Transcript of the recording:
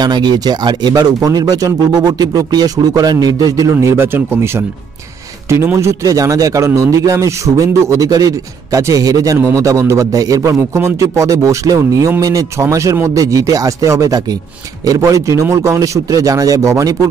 জানা গিয়েছে। আর এবার উপনির্বাচন পূর্ববর্তী প্রক্রিয়া শুরু করার নির্দেশ দিল নির্বাচন কমিশন। তৃণমূল সূত্রে জানা যায়, কারণ নন্দীগ্রামের শুভেন্দু অধিকারীর কাছে হেরে যান মমতা বন্দ্যোপাধ্যায়। এরপর মুখ্যমন্ত্রী পদে বসলেও নিয়ম মেনে 6 মাসের মধ্যে জিতে আসতে হবে তাকে। এরপরই তৃণমূল কংগ্রেস সূত্রে জানা যায়, ভবানীপুর।